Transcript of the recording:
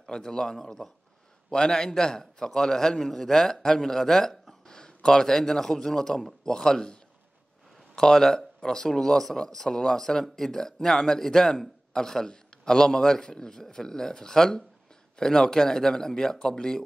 رضي الله عنه وأرضاه، وأنا عندها، فقال: هل من غداء؟ هل من غداء؟ قالت: عندنا خبز وتمر وخل. قال رسول الله صلى الله عليه وسلم: نعم الإدام الخل، اللهم بارك في الخل، فإنه كان إدام الأنبياء قبلي.